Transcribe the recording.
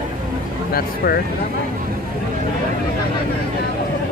Natspur.